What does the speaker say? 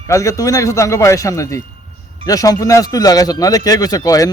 কালকে তুই না কিছু তাঙ্গ বাড়ির সামনে দি যে সম্পূর্ণ আজ তুই লাগাইছ, নাহলে কে কইছে কয়?